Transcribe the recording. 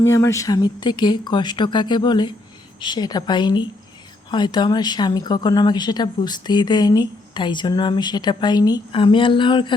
আমি আমার স্বামীর থেকে কষ্ট কাকে বলে সেটা পাইনি। হয়তো আমার স্বামী কখনো আমাকে সেটা বুঝতেই দেয়নি, তাই জন্য আমি সেটা পাইনি। আমি আল্লাহর কাছে।